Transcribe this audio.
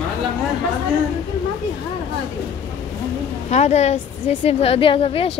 Mahal lang yan, mahal yan. ما في هار هذه. هذا system Saudi Arabia.